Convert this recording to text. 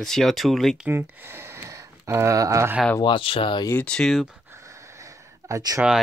CO2 leaking. I have watched YouTube. I try.